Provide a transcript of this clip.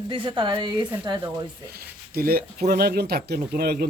দিছে, তারা এই সেন্টারে দেওয়া হয়েছে। তাহলে পুরানা একজন থাকতে নতুন একজন।